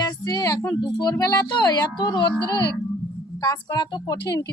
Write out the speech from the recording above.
আসছি এখন দুপুরবেলা তো এত রোদ্রে কাজ করা তো কঠিন।